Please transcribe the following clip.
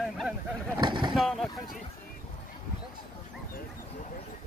No, no, can't see.